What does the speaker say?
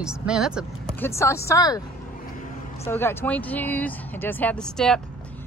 Man, that's a good sized tire. So we got 22s. It does have the step.